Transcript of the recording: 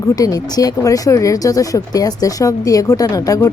ঘুটে নিচ্ছি, একেবারে শরীরের যত শক্তি আছে সব দিয়ে ঘোটানোটা।